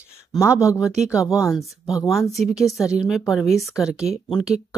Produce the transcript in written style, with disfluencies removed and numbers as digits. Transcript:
माँ भगवती का वह अंश भगवान शिव के शरीर में प्रवेश करके उनके